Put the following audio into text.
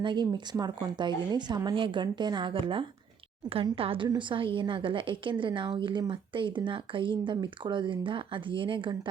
ಚೆನ್ನಾಗಿ ಮಿಕ್ಸ್ ಮಾಡ್ಕೊತಾ ಇದ್ದೀನಿ. ಸಾಮಾನ್ಯ ಗಂಟೇನಾಗಲ್ಲ, ಗಂಟಾದ್ರೂ ಸಹ ಏನಾಗಲ್ಲ. ಏಕೆಂದರೆ ನಾವು ಇಲ್ಲಿ ಮತ್ತೆ ಇದನ್ನು ಕೈಯಿಂದ ಮಿತ್ಕೊಳ್ಳೋದ್ರಿಂದ ಅದು ಏನೇ ಗಂಟು.